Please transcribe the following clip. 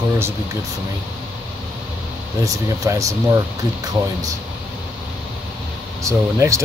Quarters would be good for me. Let's see if we can find some more good coins. So next